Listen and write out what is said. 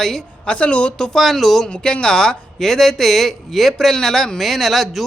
అసలు తుఫాన్లు ముఖ్యంగా ఏదైతే ఏప్రిల్ నెల, మే నెల, జూన్.